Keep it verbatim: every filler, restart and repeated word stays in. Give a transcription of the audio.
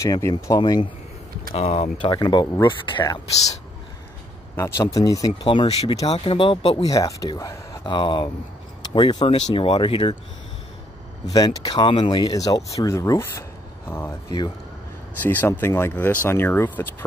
Champion Plumbing, um, talking about roof caps. Not something you think plumbers should be talking about, but we have to. Um, where your furnace and your water heater vent commonly is out through the roof. Uh, if you see something like this on your roof that's